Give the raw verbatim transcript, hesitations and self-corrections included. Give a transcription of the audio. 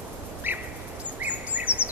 (no speech)